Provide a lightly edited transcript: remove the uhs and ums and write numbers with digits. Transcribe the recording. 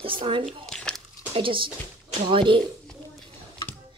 The slime, I just bought it.